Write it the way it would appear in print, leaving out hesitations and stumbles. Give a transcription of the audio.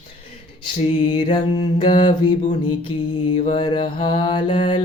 Sriranga విభునికి Varahala.